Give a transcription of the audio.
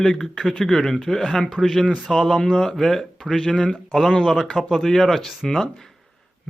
Kötü görüntü hem projenin sağlamlığı ve projenin alan olarak kapladığı yer açısından.